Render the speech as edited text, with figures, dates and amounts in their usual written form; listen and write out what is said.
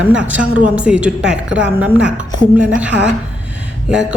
น้ำหนักชั่งรวม 4.8 กรัม น้ำหนักคุ้มแล้วนะคะ และก็